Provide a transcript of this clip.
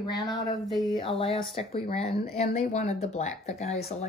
Ran out of the elastic we ran, and they wanted the black. The guys